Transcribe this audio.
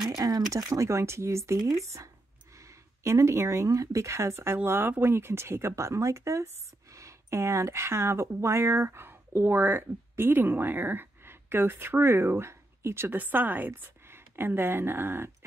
I am definitely going to use these in an earring because I love when you can take a button like this and have wire or beading wire go through each of the sides and then